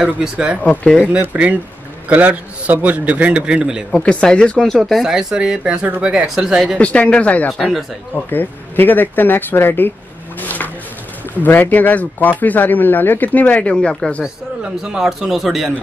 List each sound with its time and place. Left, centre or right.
0.0 s a man's voice: centre
0.7 s speech: centre
1.2 s a man's voice: centre
3.9 s a man's voice: centre
6.8 s speech: centre
8.3 s speech: left
10.4 s a sound: left
11.4 s speech: left
14.2 s speech: centre